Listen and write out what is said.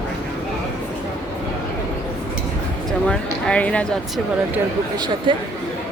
আমার অ্যারিনা যাচ্ছে ভলান্টিয়ার গ্রুপের সাথে।